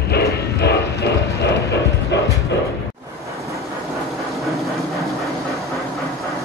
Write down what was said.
(no speech)